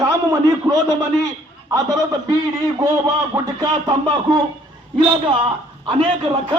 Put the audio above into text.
కామమని, క్రోధమని, ఆ తర్వాత బీడి, గోవా, గుట్కా, తంబాకు, ఇలాగా అనేక రకాల.